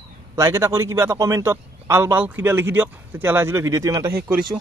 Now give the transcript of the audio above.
Like এটা কৰি কিবা এটা কমেণ্টত আল বাল কিবা লিখি দিয়ক। তেতিয়াহ'লে আজিলৈ ভিডিঅ'টো ইমানতে শেষ কৰিছোঁ।